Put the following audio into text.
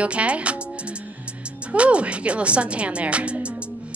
Okay? Whew, you get a little suntan there.